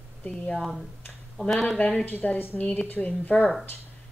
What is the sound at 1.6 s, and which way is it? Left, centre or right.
A woman's voice, left.